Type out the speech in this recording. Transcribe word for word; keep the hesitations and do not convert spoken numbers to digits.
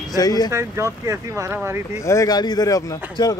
सही है। Time job की ऐसी मारा मारी थी। अरे, गाड़ी इधर है अपना, चलो।